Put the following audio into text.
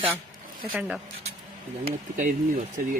കേട്ടോ, ഇത് കണ്ടോ? ഞങ്ങൾക്ക് കരിഞ്ഞു കുറച്ചധികം.